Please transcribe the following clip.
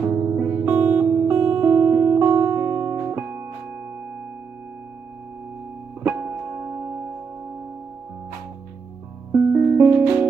(no speech)